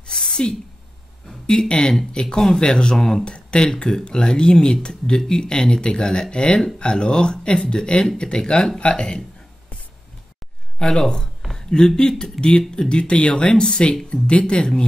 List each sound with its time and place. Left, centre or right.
0.0 s a sound: centre
1.5 s speech: centre
3.0 s speech: centre
3.3 s speech: centre
10.8 s speech: centre